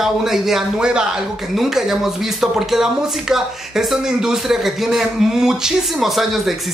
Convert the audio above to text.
Una idea nueva, algo que nunca hayamos visto, porque la música es una industria que tiene muchísimos años de existencia.